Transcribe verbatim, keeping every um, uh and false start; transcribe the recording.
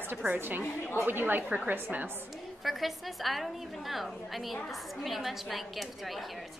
Approaching. What would you like for Christmas? For Christmas, I don't even know. I mean, this is pretty much my gift right here. It's